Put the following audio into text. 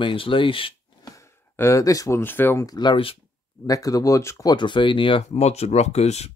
Means least. This one's filmed Larry's Neck of the Woods, Quadrophenia, Mods and Rockers.